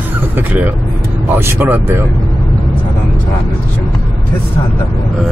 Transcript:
그래요? 아, 시원한데요? 4단 잘 안 돼서 지금 테스트 한다고.